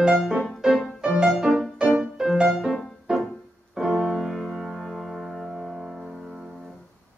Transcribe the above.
(no speech)